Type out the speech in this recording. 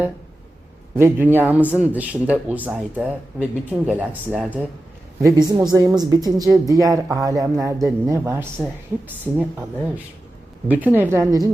Ve dünyamızın dışında uzayda ve bütün galaksilerde ve bizim uzayımız bitince diğer alemlerde ne varsa hepsini alır. Bütün evrenlerin